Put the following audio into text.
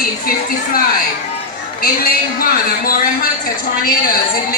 50 fly. In lane 1, Amora Hunter, Tornadoes. In